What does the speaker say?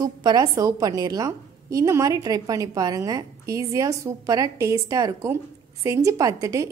சூப்பராக சர்வ் பண்ணிடலாம். இந்த மாதிரி ட்ரை பண்ணி பாருங்கள். ஈஸியாக சூப்பராக டேஸ்ட்டாக இருக்கும். செஞ்சு பார்த்துட்டு.